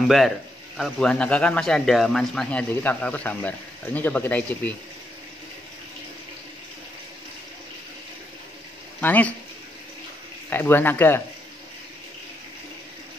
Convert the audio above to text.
Hambar. Kalau buah naga kan masih ada manis-manisnya sedikit, kalau kaktus hambar. Kalau ini coba kita icipi. Manis. Kayak buah naga.